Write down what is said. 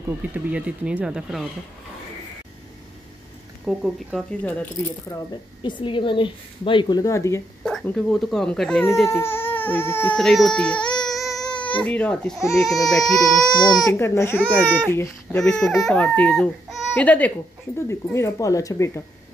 Cocoa की तबीयत इतनी ज़्यादा ख़राब है, कोको की काफ़ी ज़्यादा तबीयत ख़राब है, इसलिए मैंने भाई को लगा दिया, क्योंकि वो तो काम करने नहीं देती कोई भी, इस तरह ही रोती है। पूरी रात इसको लेके मैं बैठी रही हूँ, वॉमिटिंग करना शुरू कर देती है जब इसको बुखार तेज़ हो। इधर देखो, इधर देखो मेरा पाला अच्छा बेटा।